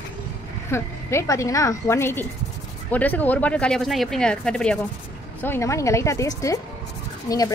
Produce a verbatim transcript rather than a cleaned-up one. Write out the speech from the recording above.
Rate பார்த்தீங்கன்னா one eighty. ஒரு ட்ரெஸ்ஸுக்கு ஒரு பாட்டில் காலியாக போச்சுன்னா எப்படிங்க கட்டுப்படியாகும்? ஸோ இந்த மாதிரி நீங்கள் லைட்டாக தேய்ச்சிட்டு நீங்கள்.